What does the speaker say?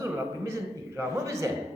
Rabbimizin ikramı bize.